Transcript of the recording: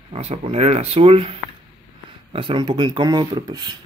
Vamos a poner el azul. Va a estar un poco incómodo, pero pues.